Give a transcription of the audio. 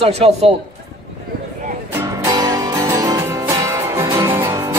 Song's called Sold.